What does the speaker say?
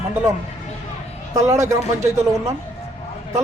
మండలం తల్లాడ గ్రామ పంచాయతీలో ఉన్నాం.